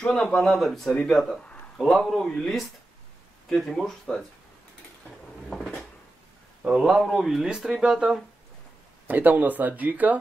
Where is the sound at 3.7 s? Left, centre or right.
Centre.